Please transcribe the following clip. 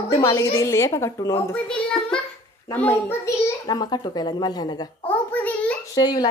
ಮಾಲಿಗೆ ಇಲ್ಲಿ ಏಪ ಕಟ್ಟು ಒಂದು ನಮ್ಮ ಇಲ್ಲ ನಮ್ಮ ಕಟ್ಟು ಕೈಲ ಮಲ್ಹನಗ ಶ್ರೇಯುಲ.